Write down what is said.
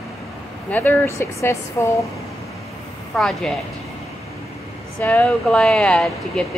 Another successful project. So glad to get